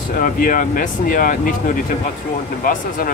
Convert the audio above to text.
Wir messen ja nicht nur die Temperatur unten im Wasser, sondern